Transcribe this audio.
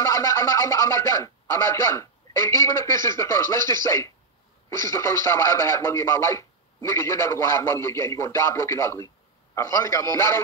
I'm not done. I'm not done. And even if this is the first, let's just say this is the first time I ever had money in my life, nigga, you're never gonna have money again. You're gonna die broken ugly. I probably got more money.